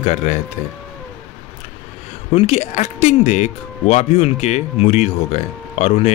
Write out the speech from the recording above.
कर रहे थे। उनकी एक्टिंग देख वह भी उनके मुरीद हो गए और उन्हें।